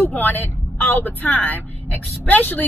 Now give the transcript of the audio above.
Want it all the time, especially.